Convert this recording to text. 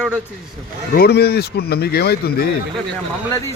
Road మీద తీసుకుంటున్నా, మీకు ఏమవుతుంది? మమ్మల్ని.